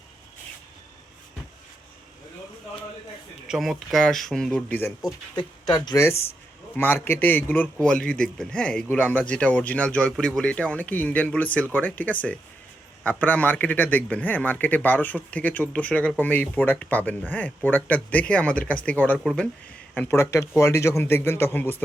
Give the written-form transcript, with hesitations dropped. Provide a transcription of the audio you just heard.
চমৎকার সুন্দর ডিজাইন। প্রত্যেকটা ড্রেস মার্কেটে এগুলোর কোয়ালিটি দেখবেন। হ্যাঁ, এগুলো আমরা যেটা অরিজিনাল জয়পুরি বলি, এটা অনেকেই ইন্ডিয়ান বলে সেল করে, ঠিক আছে? আপনারা মার্কেটে এটা দেখবেন। হ্যাঁ, মার্কেটে 1200 থেকে 1400 টাকার কমে এই প্রোডাক্ট পাবেন না। হ্যাঁ, প্রোডাক্টটা দেখে আমাদের কাছ থেকে অর্ডার করবেন অ্যান্ড প্রোডাক্টটার কোয়ালিটি যখন দেখবেন তখন বুঝতে।